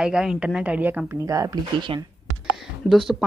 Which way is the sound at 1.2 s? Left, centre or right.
Right.